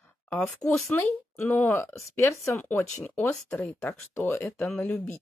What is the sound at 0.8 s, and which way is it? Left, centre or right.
Speech, left.